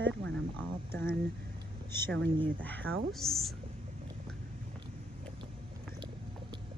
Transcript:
When I'm all done showing you the house.